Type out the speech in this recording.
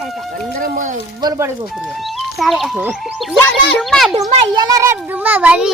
అందరం ఎవ్వరు పడిపోకురు. సరే. డుమ్మా డుమ్మా ఇయ్యాల రేపు డుమ్మా బడి.